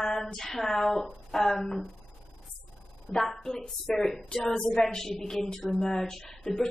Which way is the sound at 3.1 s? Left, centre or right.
Centre.